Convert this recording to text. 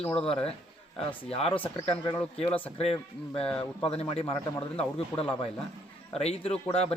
ನೋಡೋದಾದ್ರೆ ಯಾರು ಸಕ್ಕರೆ ಕಾರ್ಖಾನೆಗಳು ಕೇವಲ ಸಕ್ಕರೆ ಉತ್ಪಾದನೆ ಮಾಡಿ ಮಾರಾಟ ಮಾಡೋದ್ರಿಂದ ಅವ್ರಿಗೂ ಕೂಡ ಲಾಭ ಇಲ್ಲ. ರೈತರು ಕೂಡ ಬರೀ.